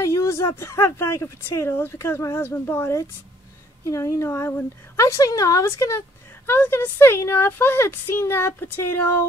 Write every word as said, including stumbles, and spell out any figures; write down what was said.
Use up that bag of potatoes because my husband bought it. You know, you know, I wouldn't. Actually, no, I was gonna, I was gonna say, you know, if I had seen that potato.